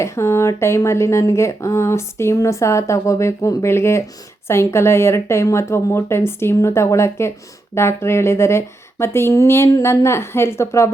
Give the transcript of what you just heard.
ಟೈಮಲ್ಲಿ ನನಗೆ ಸ್ಟೀಮ್ನು ಸಹ ತಗೋಬೇಕು. ಬೆಳಗ್ಗೆ, ಸಾಯಂಕಾಲ 2 ಟೈಮ್ ಅಥವಾ 3 ಟೈಮ್ ಸ್ಟೀಮ್ನು ತಗೊಳ್ಳೋಕ್ಕೆ ಡಾಕ್ಟ್ರು ಹೇಳಿದ್ದಾರೆ. ಮತ್ತು ಇನ್ನೇನು ನನ್ನ ಹೆಲ್ತ್ ಪ್ರಾಬ್ಲಮ್.